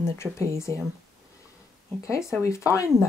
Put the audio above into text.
the trapezium. Okay, so we find